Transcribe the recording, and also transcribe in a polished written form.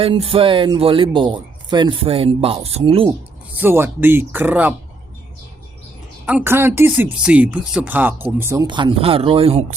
ฟนๆวอลเลย์บอลแฟนๆบ่าวสองลูก สวัสดีครับ อังคารที่ 14 พฤษภาคม